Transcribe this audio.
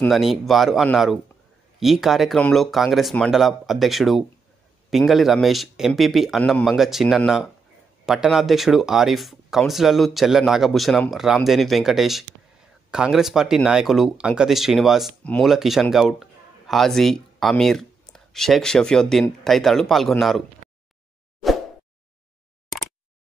వారు అన్నారు. ఈ కార్యక్రమంలో కాంగ్రెస్ మండల అధ్యక్షుడు పింగళి రమేష్, ఎంపీపీ అన్నం మంగ చిన్నన్న, పట్టణాధ్యక్షుడు ఆరిఫ్, కౌన్సిలర్లు చెల్ల నాగభూషణం, రామ్దేని వెంకటేష్, కాంగ్రెస్ పార్టీ నాయకులు అంకతి శ్రీనివాస్, మూల కిషన్ గౌడ్, హాజీ అమీర్, షేక్ షఫియుద్దీన్ తదితరులు పాల్గొన్నారు.